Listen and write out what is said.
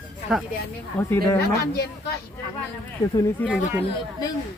ถังสีแดงนี่ค่ะ อ๋อสีแดง แล้ว เนาะ ตอนเย็นก็อีกถังหนึ่ง เดี๋ยวซูนี้ที่มันจะเป็น นึ่ง